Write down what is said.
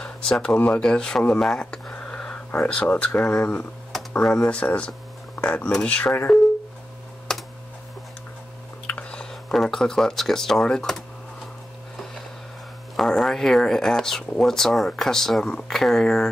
Zeppelin logos from the Mac. Alright, so let's go ahead and run this as administrator. I'm going to click Let's Get Started. Alright, right here it asks what's our custom carrier